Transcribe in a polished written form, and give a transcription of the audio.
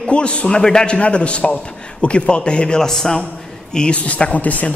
Recurso, na verdade nada nos falta. O que falta é revelação, e isso está acontecendo.